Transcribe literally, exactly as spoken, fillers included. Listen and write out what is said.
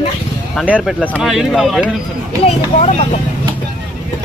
தண்டையார்பேட்டில் சமைப்பீங்களா இது? இல்லை, இது கோடம்பாக்கம்.